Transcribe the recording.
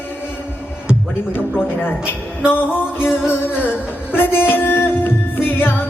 วันนี้มึงต้องปล้นให้ได้ น้องยืนประเด็นเสียง